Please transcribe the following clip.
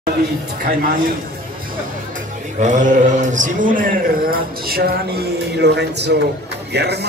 David Caimani, Simone Racciani, Lorenzo German.